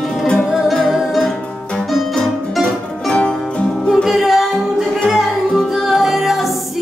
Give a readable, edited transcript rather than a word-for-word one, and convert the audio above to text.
Grande, grande era.